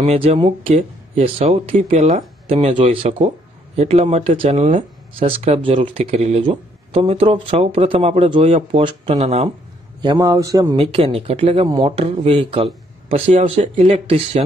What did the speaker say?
અમે જે મૂકીએ એ સૌથી પહેલાં તમે જોઈ શકો, એટલા માટે ચેનલને સબસ્ક્રાઈબ જરૂરથી કરી લેજો. તો મિત્રો, સૌ પ્રથમ આપણે જોઈએ પોસ્ટના નામ. એમાં આવશે મિકેનિક એટલે કે મોટર વ્હીકલ, પછી આવશે ઇલેક્ટ્રિશિયન.